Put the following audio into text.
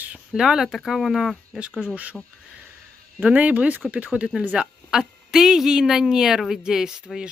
Ляля така вона, я ж кажу, що до неї близько підходити не можна. А ти їй на нерви дійствуєш.